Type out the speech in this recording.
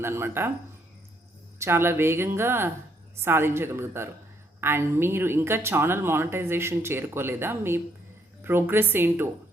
అనమాట. చాలా వేగంగా సాధించగలుగుతారు. అండ్ మీరు ఇంకా ఛానల్ మానిటైజేషన్ చేరుకోలేదా? మీ ప్రోగ్రెస్ ఏంటో?